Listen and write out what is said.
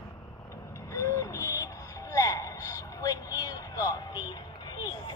Who needs flesh when you've got these pink